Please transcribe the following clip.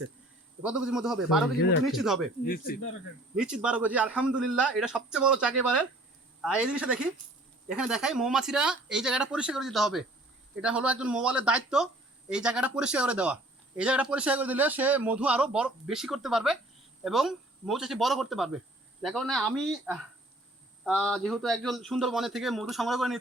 কত কেজির মধ্যে হবে? 12 কেজির মধ্যে নিশ্চিত হবে, নিশ্চিত 12 কেজি। আলহামদুলিল্লাহ, এটা সবচেয়ে বড় চাক এবারের। আর এই জিনিসটা দেখি, এখানে দেখাই, মৌমাছিরা এই জায়গাটা পরিষ্কার করে দিতে হবে। এটা হলো একজন মোবাইলের দায়িত্ব, এই জায়গাটা পরিষ্কার করে দেওয়া। এই জায়গাটা পরিষ্কার করে দিলে সে মধু আরও বড় বেশি করতে পারবে এবং মৌচাষি বড় করতে পারবে। যার কারণে আমি যেহেতু একজন সুন্দরবনে থেকে মধু সংগ্রহ করে।